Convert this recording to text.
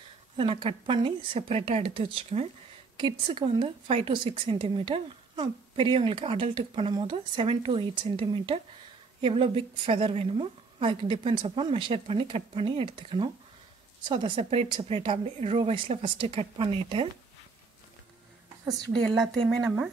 அதை நான் கட் பண்ணி செப்பரேட்டாக எடுத்து வச்சுக்குவேன். கிட்ஸுக்கு வந்து 5 to 6 centimetre, பெரியவங்களுக்கு அடல்ட்டுக்கு பண்ணும்போது 7 to 8 centimetre. எவ்வளோ பிக் ஃபெதர் வேணுமோ அதுக்கு depends upon measure பண்ணி கட் பண்ணி எடுத்துக்கணும். ஸோ அதை செப்பரேட் செப்பரேட்டாக அப்படி ரோ வைஸில் ஃபஸ்ட்டு கட் பண்ணிவிட்டு ஃபஸ்ட் இப்படி எல்லாத்தையுமே நம்ம